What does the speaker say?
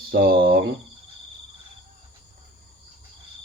2